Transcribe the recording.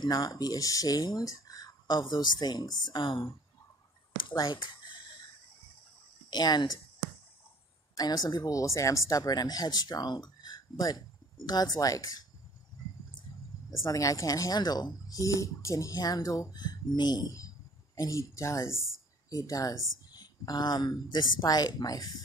Not be ashamed of those things. And I know some people will say I'm stubborn, I'm headstrong, but God's like, there's nothing I can't handle. He can handle me. And he does. He does. Despite my